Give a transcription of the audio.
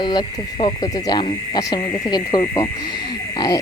লাগতো, শখ হতো যে আম গাছের মধ্যে থেকে ধরবো।